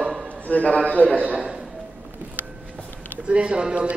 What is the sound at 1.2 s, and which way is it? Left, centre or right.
Speech, right.